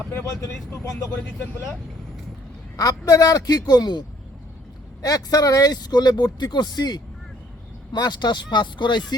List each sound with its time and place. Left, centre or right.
0.1 s speech: left
1.1 s speech: left
2.7 s a man's voice: left
5.0 s speech: left